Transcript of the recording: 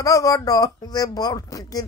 No go do say born pikin.